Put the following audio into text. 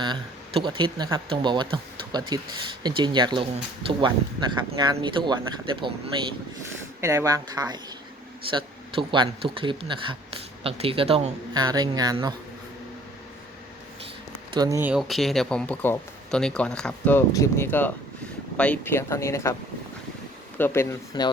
ทุกอาทิตย์นะครับ ต้องบอกว่าต้องทุกอาทิตย์ จริงๆอยากลงทุกวันนะครับ งานมีทุกวันนะครับ แต่ผมไม่ได้ว่างถ่าย สักทุกวันทุกคลิปนะครับ บางทีก็ต้องเร่งงานเนาะ ตัวนี้โอเค เดี๋ยวผมประกอบตัวนี้ก่อนนะครับ ก็คลิปนี้ก็ ไว้เพียงเท่านี้นะครับ เพื่อเป็นแนว